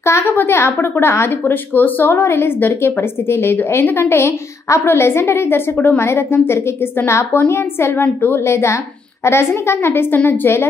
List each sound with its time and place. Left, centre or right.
0.0 s a woman's voice: left